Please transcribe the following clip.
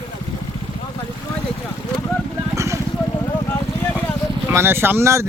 মানে সামনার।